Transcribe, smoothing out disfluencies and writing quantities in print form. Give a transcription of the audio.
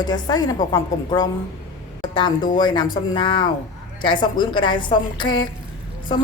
จะใส่น้ำเพื่อความกลมกล่อม ตามด้วยน้ำส้มนาว จ่ายส้มอื่นก็ได้ส้มเค้ก ส้ม